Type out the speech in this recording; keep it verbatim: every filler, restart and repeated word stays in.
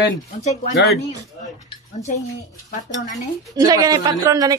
Unsay kuan ani? Unsay patron ani? Unsa gani patron na ni?